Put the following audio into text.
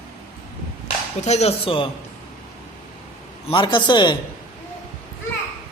কোথায় যাচ্ছ? মার কাছে?